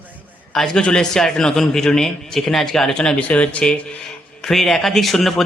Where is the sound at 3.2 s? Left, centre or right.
Left.